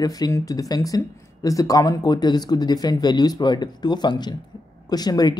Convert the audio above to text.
Referring to the function is the common code to execute the different values provided to a function. Question number 80.